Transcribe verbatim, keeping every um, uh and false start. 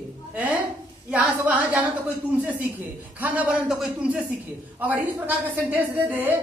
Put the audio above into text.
हैं? यहाँ से वहां जाना तो कोई तुमसे सीखे, खाना बनाना तो कोई तुमसे सीखे। अगर इस प्रकार का सेंटेंस दे दे।